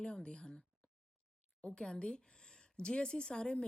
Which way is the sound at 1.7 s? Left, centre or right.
Left.